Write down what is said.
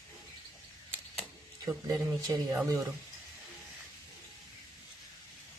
Köklerini içeriye alıyorum.